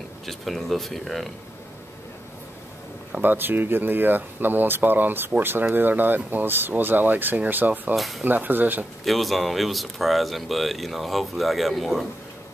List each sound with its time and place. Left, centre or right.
0.3 s speech: centre
3.2 s speech: right
7.9 s speech: centre
8.3 s speech: right
9.0 s speech: centre